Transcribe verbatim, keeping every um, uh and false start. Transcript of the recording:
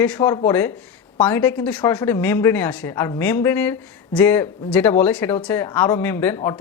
শেষ হওয়ার পরে পানিটা কিন্তু সরাসরি মেমব্রেনে আসে, আর মেমব্রেনের যে যেটা বলে সেটা হচ্ছে আরও মেমব্রেন, অর্থাৎ।